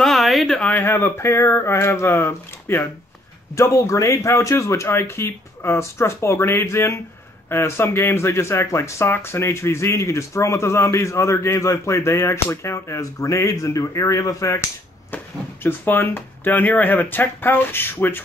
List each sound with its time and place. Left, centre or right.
0.0 s a sound: centre
0.6 s speech: centre
0.8 s speech: left
3.5 s speech: left
15.6 s speech: left